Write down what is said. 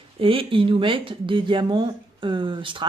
Et ils nous mettent des diamants strass.